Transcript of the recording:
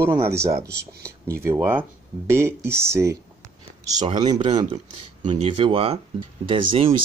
Analisados: nível A, B e C. Só relembrando, no nível A, desenho os